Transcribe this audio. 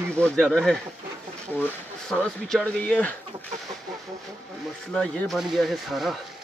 भी बहुत ज़्यादा है और सांस भी चढ़ गई है। मसला ये बन गया है सारा।